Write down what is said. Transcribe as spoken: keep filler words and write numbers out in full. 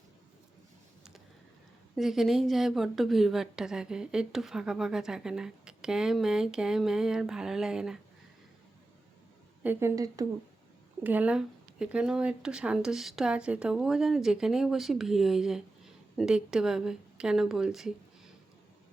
যেখানেই যাই বড্ড ভিড়ভাট্টা থাকে, একটু ফাঁকা ফাঁকা থাকে না, ক্যাঁ ম্যাঁ ক্যাঁ ম্যাঁ, আর ভালো লাগে না। এখানটা একটু গেলাম, এখানেও একটু শান্তশিষ্ট আছে, তবুও যেন যেখানেই বসি ভিড় হয়ে যায়। দেখতে পাবে কেন বলছি।